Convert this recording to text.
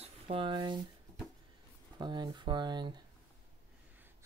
Fine, fine, fine.